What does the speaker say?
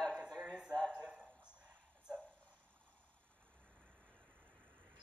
Because there is that difference. And so.